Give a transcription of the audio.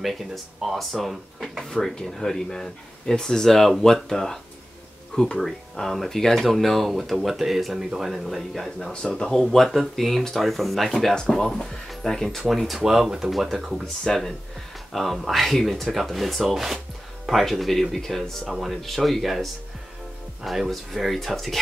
Making this awesome freaking hoodie, man. This is a What the Hoopery. If you guys don't know what the What the is, let me go ahead and let you guys know. So the whole What the theme started from Nike basketball back in 2012 with the What the Kobe 7. I even took out the midsole prior to the video because I wanted to show you guys. It was very tough to get.